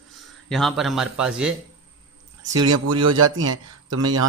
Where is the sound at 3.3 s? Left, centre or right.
Right.